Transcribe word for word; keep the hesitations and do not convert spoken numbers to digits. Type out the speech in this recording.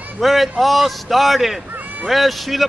Where it all started, where Srila.